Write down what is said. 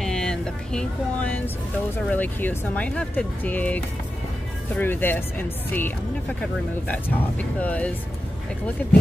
And the pink ones, those are really cute. So I might have to dig through this and see. I wonder if I could remove that top because, like, look at